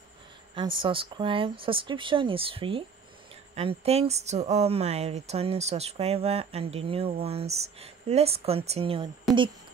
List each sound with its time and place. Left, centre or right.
0.6 s speech: centre